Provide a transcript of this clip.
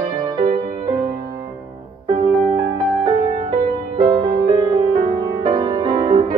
(no speech)